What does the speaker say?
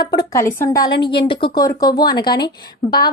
అప్పుడు కలిసి ఉండాలని ఎందుకు కోరుకోవు అనగానే బావ.